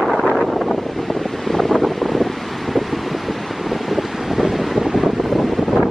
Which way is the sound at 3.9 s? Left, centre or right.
Centre.